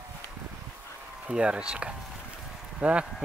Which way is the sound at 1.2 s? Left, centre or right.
Centre.